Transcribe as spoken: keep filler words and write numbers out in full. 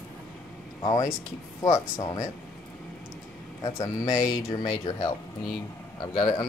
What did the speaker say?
Always keep flux on it. That's a major, major help. And you, I've got it under.